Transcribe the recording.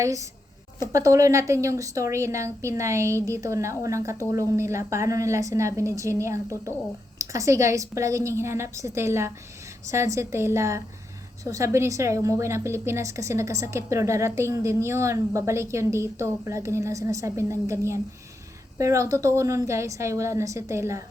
Guys, pagpatuloy natin yung story ng Pinay dito na unang katulong nila. Paano nila sinabi ni Jenny ang totoo. Kasi guys, palagi niyang hinanap si Tela. Saan si Tela? So sabi ni Sir ay umuwi ng Pilipinas kasi nagkasakit pero darating din yon, babalik yon dito. Palagi nilang sinasabi ng ganyan. Pero ang totoo nun guys ay wala na si Tela.